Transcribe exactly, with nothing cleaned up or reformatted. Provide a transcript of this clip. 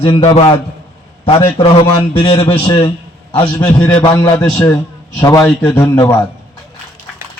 জিন্দাবাদ। তারেক রহমান বীরের বেশে আসবে ফিরে বাংলাদেশে। সবাইকে ধন্যবাদ।